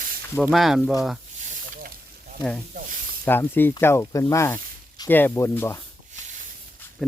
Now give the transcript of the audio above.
บ่มาอันบ่ เออ สามสี่เจ้าเพิ่นมาแก้บนบ่ เพิ่น